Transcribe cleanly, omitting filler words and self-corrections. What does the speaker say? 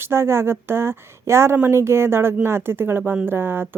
ದಾಗ ಆಗುತ್ತೆ. ಯಾರ ಮನೆಗೆ ದಡಗ್ನ ಅತಿಥಿಗಳು ಬಂದ್ರೆ.